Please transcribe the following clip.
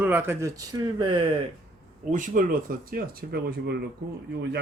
아까 이제 750을 넣었었죠. 750을 넣고 요.